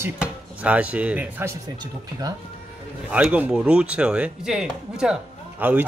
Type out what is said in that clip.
40. 네, 40cm 높이가. 아, 이건 뭐 로우 체어에? 이제 의자. 아, 의자.